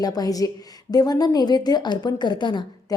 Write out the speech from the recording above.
पाहिजे. देवांना नैवेद्य अर्पण करताना त्या.